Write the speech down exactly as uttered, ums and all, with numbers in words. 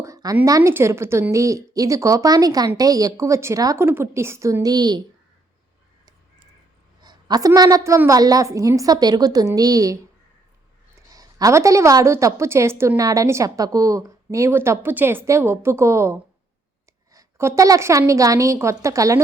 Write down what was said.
అందాన్ని చెరుపుతుంది. ఇది కోపానికంటే ఎక్కువ చిరాకును పుట్టిస్తుంది. అసమానత్వం వల్ల హింస పెరుగుతుంది. అవతలి వాడు తప్పు చేస్తున్నాడని చెప్పకు, నీవు తప్పు చేస్తే ఒప్పుకో. కొత్త లక్ష్యాన్ని కానీ కొత్త కలను.